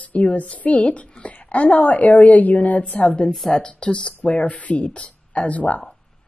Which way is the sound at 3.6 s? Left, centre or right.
Left.